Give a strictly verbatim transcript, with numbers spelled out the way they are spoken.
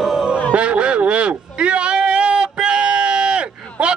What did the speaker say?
Oh, oh, oh. E aí, P?